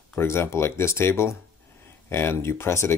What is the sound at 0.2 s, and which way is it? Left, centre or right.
Speech, left.